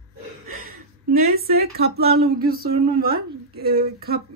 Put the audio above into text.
Neyse, kaplarla bugün sorunum var. Kap.